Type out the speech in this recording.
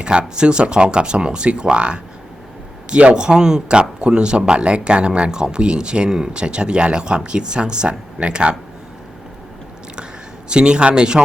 ครับซึ่งสอดคล้องกับสมองซีกขวา เกี่ยวข้องกับคุณสมบัติและการทำงานของผู้หญิงเช่นสัญชาตญาณและความคิดสร้างสรรค์นะครับ ทีนี้ครับในช่อง